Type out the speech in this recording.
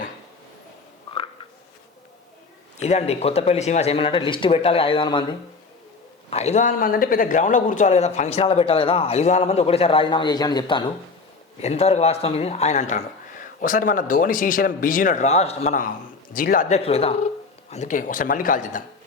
ఇదండి కొత్తపల్లి శ్రీనివాస్ ఏమన్నా లిస్టు పెట్టాలి. 500 మంది, 500 మంది అంటే పెద్ద గ్రౌండ్లో కూర్చోవాలి కదా, ఫంక్షన్ హాల్లో పెట్టాలి కదా. 500 మంది ఒకటేసారి రాజీనామా చేశానని చెప్తాను, ఎంతవరకు వాస్తవం ఇది ఆయన అంటాడు. ఒకసారి మన ధోని శ్రీశైలం బిజీ ఉన్నాడు, రాష్ట్ర మన జిల్లా అధ్యక్షుడు కదా, అందుకే ఒకసారి మళ్ళీ కాల్ చేద్దాం.